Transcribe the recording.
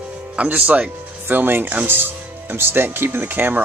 I'm just like filming. I'm keeping the camera